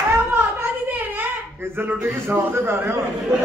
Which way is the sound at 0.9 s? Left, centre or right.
Right.